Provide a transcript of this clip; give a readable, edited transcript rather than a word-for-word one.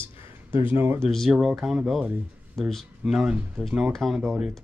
There's zero accountability. There's none. There's no accountability at the